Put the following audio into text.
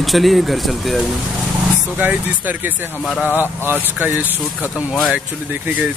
चलिए घर चलते हैं अभी। सो गाइस, इस तरीके से हमारा आज का ये शूट ख़त्म हुआ। एक्चुअली देखने गए।